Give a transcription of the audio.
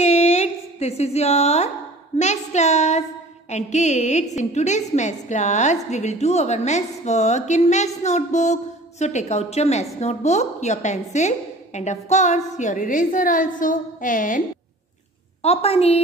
Kids, this is your maths class. And kids, in today's maths class, we will do our maths work in maths notebook. So take out your maths notebook, your pencil and of course your eraser also, and open it.